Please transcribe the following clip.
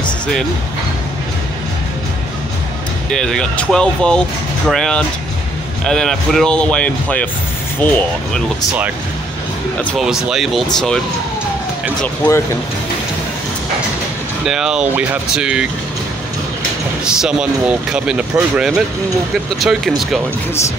This is in. Yeah, they got 12 volt ground, and then I put it all the way in player 4, it looks like. That's what was labeled, so it ends up working. Now we have to, someone will come in to program it and we'll get the tokens going, because